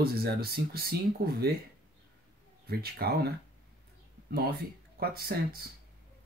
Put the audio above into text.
12055V vertical, né? 9400.